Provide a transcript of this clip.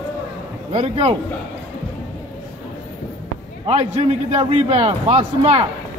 Let it go. All right, Jimmy, get that rebound. Box him out.